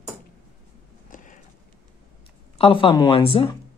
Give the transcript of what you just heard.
Alpha moins 1.